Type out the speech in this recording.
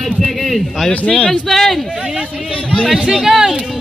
Seconds. Ayos na yan. Seconds, Ben! 5 seconds!